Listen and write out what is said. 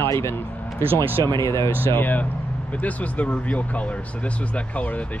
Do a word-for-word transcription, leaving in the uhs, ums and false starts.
Not even, there's only so many of those, so. Yeah, but this was the reveal color, so this was that color that they